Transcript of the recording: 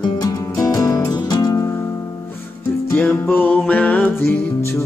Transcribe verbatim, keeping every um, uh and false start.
El tiempo me ha dicho.